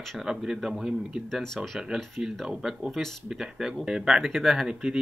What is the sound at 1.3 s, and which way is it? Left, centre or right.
Speech, centre.